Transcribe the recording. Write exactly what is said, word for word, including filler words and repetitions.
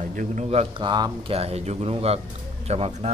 जुगनू का काम क्या है? जुगनू का चमकना।